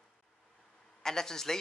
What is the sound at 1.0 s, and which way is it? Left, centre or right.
Speech, centre.